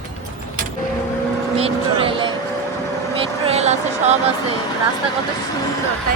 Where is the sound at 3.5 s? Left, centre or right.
Centre.